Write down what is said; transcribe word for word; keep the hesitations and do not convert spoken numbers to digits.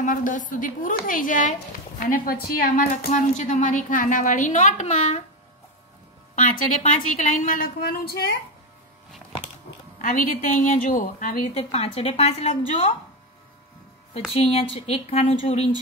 તમારું દસ સુધી પૂરું થઈ જાય. અને પછી આમાં લખવાનું છે તમારી ખાનાવાળી નોટમાં પાંચડે પાંચ એક લાઈનમાં લખવાનું છે. આવી રીતે અહીંયા જુઓ, આવી રીતે પાંચડે પાંચ લખજો. પછી અહીંયા એક ખાનું છોડીને.